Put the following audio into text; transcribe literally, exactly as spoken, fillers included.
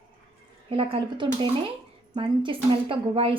ఇలా కలుపుతుంటేనే మంచి స్మెల్తో గుబాయి.